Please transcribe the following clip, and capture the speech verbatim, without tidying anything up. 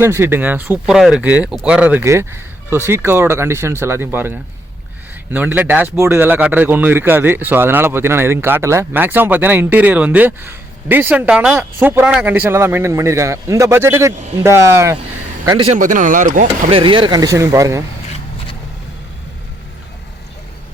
சீட்டுங்க சூப்பராக இருக்குது உட்கார்றதுக்கு. ஸோ சீட் கவரோட கண்டிஷன்ஸ் எல்லாத்தையும் பாருங்கள். இந்த வண்டியில் டேஷ்போர்டு இதெல்லாம் காட்டுறதுக்கு ஒன்றும் இருக்காது. ஸோ அதனால் பார்த்தீங்கன்னா நான் எதுவும் காட்டலை. மேக்ஸிமம் பார்த்தீங்கன்னா இன்டீரியர் வந்து டீசெண்டான சூப்பரான கண்டிஷனில் தான் மெயின்டைன் பண்ணியிருக்காங்க. இந்த பட்ஜெட்டுக்கு இந்த கண்டிஷன் பார்த்தீங்கன்னா நல்லாயிருக்கும். அப்படியே ரியர் கண்டிஷனையும் பாருங்கள்.